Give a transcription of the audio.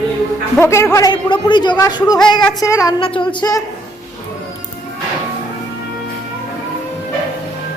ভোগের ঘরে পুরোপুরি জোগাড় শুরু হয়ে গেছে, রান্না চলছে।